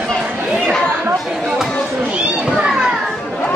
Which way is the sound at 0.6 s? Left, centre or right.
Centre.